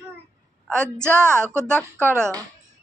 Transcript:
अज्जा कुदक्कड़।